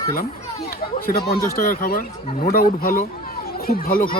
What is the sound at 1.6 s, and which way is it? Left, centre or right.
Speech, left.